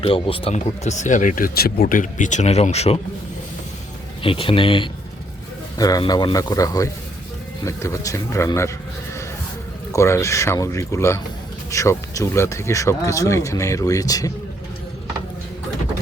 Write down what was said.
অবস্থান করতেছে। আর এটা হচ্ছে বোটের পিছনের অংশ। এখানে রান্না বান্না করা হয়, দেখতে পাচ্ছেন রান্নার করার সামগ্রীগুলা সব চুলা থেকে সব কিছু এখানে রয়েছে।